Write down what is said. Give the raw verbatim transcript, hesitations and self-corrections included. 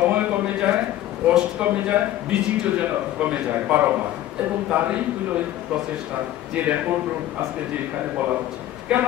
সময় কমে যায়, কস্ট কমে যায়, ভিজিটও যেন কমে যায় বারবার। এবং তারই হলো এই প্রচেষ্টা যে রেকর্ড রুম আজকে যে এখানে বলা হচ্ছে। কেন?